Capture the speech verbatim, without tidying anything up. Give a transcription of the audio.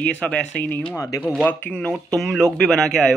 ये सब ऐसे ही नहीं हुआ। देखो वर्किंग नोट तुम लोग भी बना के आए हो।